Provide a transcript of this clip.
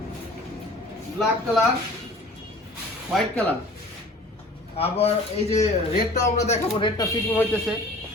Black colour, white colour. আবার এই যে রেডটাও আমরা দেখাবো, রেডটা ফিটিং হইতেছে।